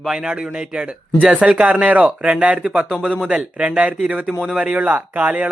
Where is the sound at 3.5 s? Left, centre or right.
Right.